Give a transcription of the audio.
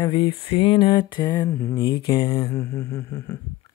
Vi finde den igen.